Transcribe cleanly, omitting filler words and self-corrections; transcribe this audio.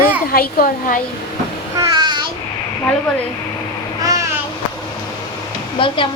High কর, high. High. ভালো করে বল কেমন।